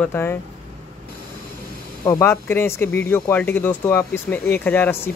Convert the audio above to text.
बताएं। और बात करें इसके वीडियो क्वालिटी की दोस्तों, आप इसमें 1080